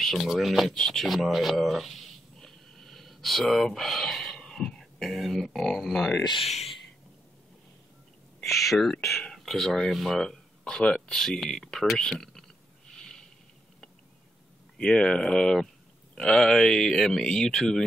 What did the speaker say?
Some remnants to my sub and on my shirt, because I am a klutzy person. Yeah, I am YouTubing.